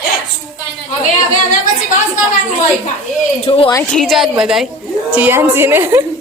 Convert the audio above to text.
હવે પછી બસ કરવાનું હોય. જો, આ ખીજા જ બધાય જીયાનસીને.